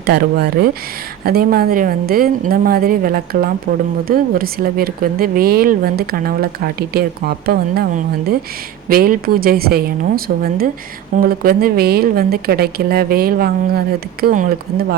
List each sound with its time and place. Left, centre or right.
0.0 s a woman's voice: right